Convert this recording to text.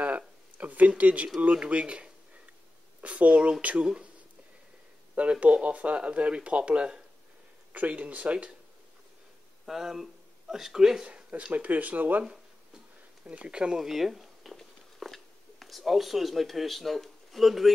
A vintage Ludwig 402 that I bought off a very popular trading site. It's great. That's my personal one. And if you come over here, this also is my personal Ludwig.